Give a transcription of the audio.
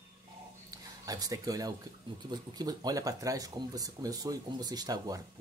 Aí você tem que olhar olha para trás, como você começou e como você está agora.